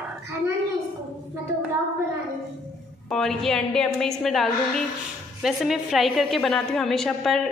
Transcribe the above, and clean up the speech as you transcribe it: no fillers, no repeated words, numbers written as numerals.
खाना नहीं है इसको, मैं तो व्लॉग बना रही थी। और ये अंडे अब मैं इसमें डाल दूँगी। वैसे मैं फ्राई करके बनाती हूँ हमेशा, पर।